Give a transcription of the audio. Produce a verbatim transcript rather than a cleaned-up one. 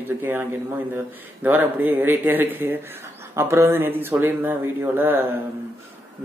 இருக்கு. எனக்கு என்னமோ இந்த இந்த வாரம் அப்படியே ஏறிட்டே இருக்கு. அப்புறம் வந்து நேற்றுக்கு சொல்லியிருந்தேன் வீடியோவில்.